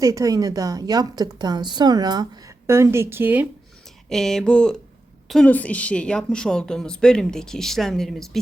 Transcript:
Detayını da yaptıktan sonra öndeki bu tunus işi yapmış olduğumuz bölümdeki işlemlerimiz bitti.